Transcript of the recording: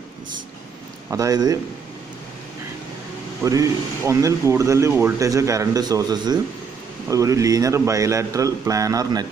അതായത് ഒരു ഒന്നിൽ കൂടുതൽ voltage current sources ഒരു linear bilateral planar.